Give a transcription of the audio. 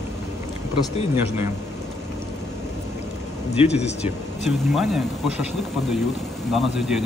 Простые, нежные. 9 из 10. Обратите внимание, какой шашлык подают в данном заведении.